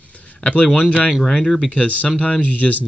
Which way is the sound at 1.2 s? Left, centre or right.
Centre.